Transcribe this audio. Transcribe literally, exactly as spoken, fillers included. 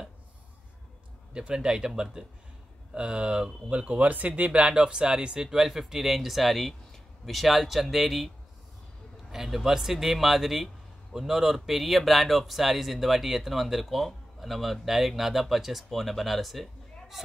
Different item வருது. உங்களுக்கு வர்சித்தி brand of sarees, twelve fifty range saree, Vishal Chanderi and Varsiddhi மாதிரி இன்னொரு ஒரு பெரிய பிராண்ட் ஆஃப் சாரீஸ் இந்த வாட்டி எத்தனை வந்திருக்கோம். நம்ம டைரக்ட் நான் தான் பர்ச்சேஸ் போனேன் பனாரஸ்.